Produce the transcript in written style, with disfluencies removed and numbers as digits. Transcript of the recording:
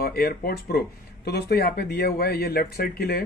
AirPods Pro। तो दोस्तों यहाँ पे दिया हुआ है, ये लेफ्ट साइड के लिए।